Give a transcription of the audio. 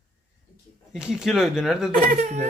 2 kiloydu. Nerede 9 kilo?